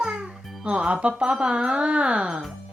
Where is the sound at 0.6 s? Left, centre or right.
Right.